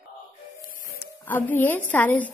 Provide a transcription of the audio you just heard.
अब ये सारे